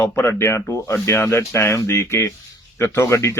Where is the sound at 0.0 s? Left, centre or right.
Left.